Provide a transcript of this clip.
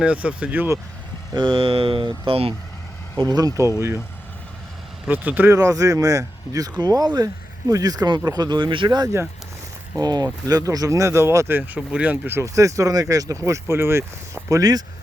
Я це все діло там обґрунтовую. Просто три рази ми дискували, ну, дисками проходили міжряддя. От, для того, щоб не давати, щоб бур'ян пішов. З цієї сторони, звісно, хвощ польовий поліз.